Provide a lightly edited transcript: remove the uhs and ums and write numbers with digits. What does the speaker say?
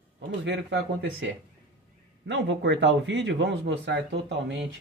Vamos ver o que vai acontecer. Não vou cortar o vídeo, vamos mostrar totalmente.